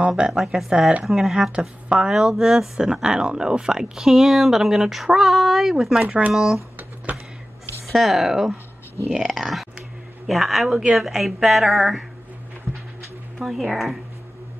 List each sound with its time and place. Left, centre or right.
0.3 s a woman's voice: centre
1.9 s speech: centre
2.1 s speech: centre
6.0 s speech: right
6.3 s speech: centre
7.1 s a sound: right
7.8 s a woman's voice: centre
12.7 s a sound: left
13.4 s a woman's voice: centre